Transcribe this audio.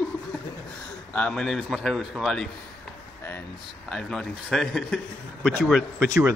My name is Mateusz Kowalik, and I have nothing to say. But you were.